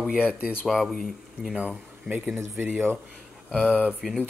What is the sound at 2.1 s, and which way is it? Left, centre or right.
Speech, centre.